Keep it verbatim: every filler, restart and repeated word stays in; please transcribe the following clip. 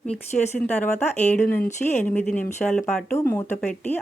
Mix చేసిన తర్వాత ఏడు నుంచి ఎనిమిది నిమిషాల పాటు మూత పెట్టి.